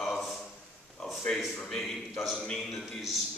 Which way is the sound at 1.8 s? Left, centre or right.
Centre.